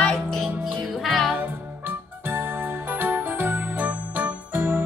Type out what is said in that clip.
I think you have.